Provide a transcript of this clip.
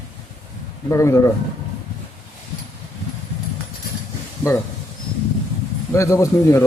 बघा मित्रांनो, बघा, लय जबरदस्त नियोजन आहे.